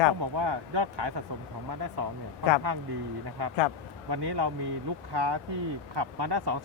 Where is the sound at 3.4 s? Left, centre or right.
Right.